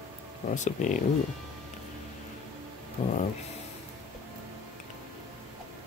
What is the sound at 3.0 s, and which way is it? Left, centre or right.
Speech, left.